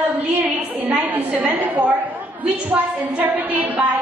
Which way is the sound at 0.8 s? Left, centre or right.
Right.